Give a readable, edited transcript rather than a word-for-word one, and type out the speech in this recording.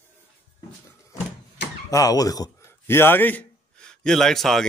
हाँ वो देखो ये आ गई, ये लाइट्स आ गई।